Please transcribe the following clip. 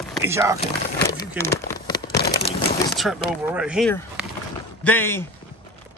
If you can, let me get this turned over right here. They